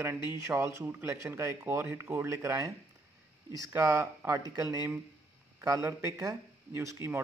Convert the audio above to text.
Guarantee shawl suit collection का एक और हिट कोड लेकर आए हैं। इसका article name collar pick है, ये उसकी।